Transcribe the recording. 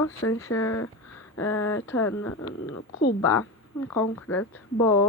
W sensie ten Kuba konkret, bo.